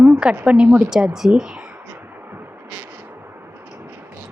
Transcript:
Cut பண்ணி முடிச்சாச்சு.